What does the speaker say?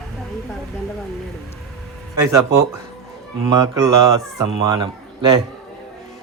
ഈ പർദ്ദന്റെ ഭംഗിയാണ്. അപ്പോൾ ഉമ്മാക്കുള്ള സമ്മാനം അല്ലേ?